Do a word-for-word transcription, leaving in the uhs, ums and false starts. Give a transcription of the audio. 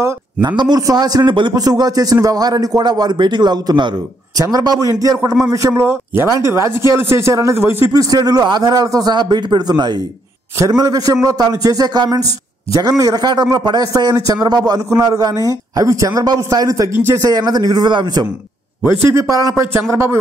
నందమూరి సుహాసిని బలిపశువుగా చేసిన వ్యవహారాన్ని కూడా వారు బయటికి లాగుతున్నారు. చంద్రబాబు ఎన్టీఆర్ కుటుంబం విషయంలో ఎలాంటి రాజకీయాలు చేశారనేది వైసీపీ శ్రేణులు ఆధారాలతో సహా బయట పెడుతున్నాయి. షర్మిల విషయంలో తాను చేసే కామెంట్స్ జగన్ను ఇరకాటంలో పడేస్తాయని చంద్రబాబు అనుకున్నారు గానీ అవి చంద్రబాబు స్థాయిని తగ్గించేశాయన్నది నిర్వివాదాంశం. వైసీపీ పాలనపై చంద్రబాబు.